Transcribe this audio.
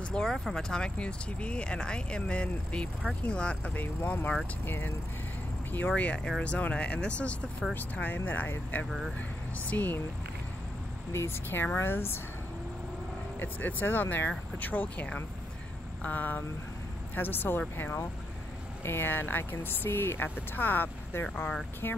Is Laura from Atomic News TV, and I am in the parking lot of a Walmart in Peoria, Arizona, and this is the first time that I have ever seen these cameras. It says on there, PatrolCam, has a solar panel, and I can see at the top there are